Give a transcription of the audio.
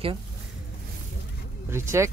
Экен. Рычаг.